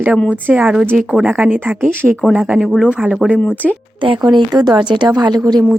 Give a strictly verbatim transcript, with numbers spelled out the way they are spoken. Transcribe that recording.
মুছে আরও যে কোনাকানি থাকে সেই কোনাকানিগুলো ভালো করে মুছে। তো এখন এই তো দরজাটা ভালো করে মুছে।